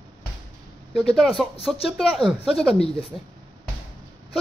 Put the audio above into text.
避けたら、そっちやったら、うん、そっちやったら右ですね。そ